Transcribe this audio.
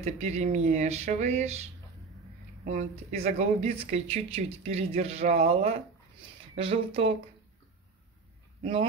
Это перемешиваешь. Вот. И за Голубицкой чуть-чуть передержала желток. Но